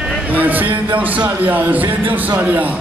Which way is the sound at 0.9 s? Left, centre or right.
Right.